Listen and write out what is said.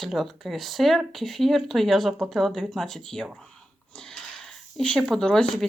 Сельодки, сир, кефір, то я заплатила 19 євро. І ще по дорозі.